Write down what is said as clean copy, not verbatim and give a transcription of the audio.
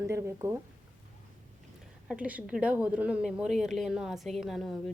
ಬಂದಿರಬೇಕು. ಅಟ್ಲೀಸ್ಟ್ ಗಿಡ ಹೋದ್ರೂ ಮೆಮೊರಿ ಇರಲಿ ಅನ್ನೋ ಆಸೆಗೆ ನಾನು.